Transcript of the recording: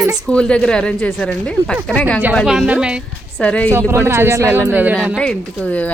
School దగ్గర arrange చేశారండి. పక్కనే గంగ వాళ్ళ ఇల్లు. సరే ఇల్లు కూడా చూసి వెళ్ళండి వదిన అంటే ఇంటికి.